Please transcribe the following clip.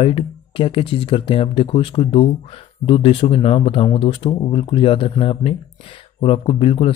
क्या क्या चीज़ करते हैं। अब देखो इसको दो देशों के नाम बताऊंगा दोस्तों, वो बिल्कुल याद रखना है आपने और आपको बिल्कुल।